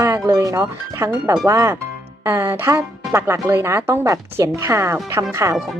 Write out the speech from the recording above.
ากๆเลยเนาะทั้งแบบว่า ถ้าหลักๆเลยนะ ต้องแบบเขียนข่าวทำข่าวของ